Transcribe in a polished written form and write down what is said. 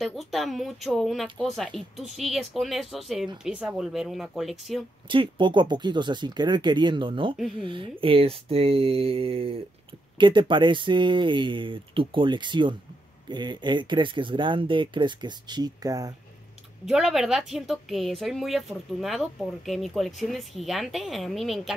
Te gusta mucho una cosa y tú sigues con eso, se empieza a volver una colección. Sí, poco a poquito, o sea, sin querer queriendo, ¿no? Ujú. ¿Qué te parece tu colección? ¿Crees que es grande? ¿Crees que es chica? Yo la verdad siento que soy muy afortunado porque mi colección es gigante. A mí me encanta.